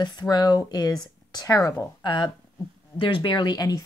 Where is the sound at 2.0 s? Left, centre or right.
Left.